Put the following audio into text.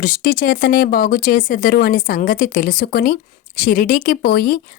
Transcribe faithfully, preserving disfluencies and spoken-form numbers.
వృష్టి చేతనే బాగు చేసెదరు అని సంగతి తెలుసుకుని షిరిడీకి పోయి.